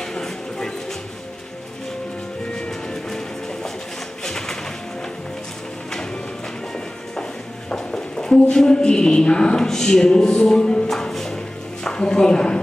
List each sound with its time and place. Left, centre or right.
0.0 s music: centre
2.5 s music: centre
4.2 s music: centre
7.7 s speech: centre
10.9 s music: centre
11.8 s speech: centre